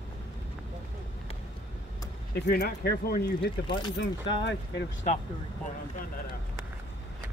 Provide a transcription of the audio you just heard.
If you're not careful when you hit the buttons on the side, it'll stop the recording. Yeah, I'm trying that out.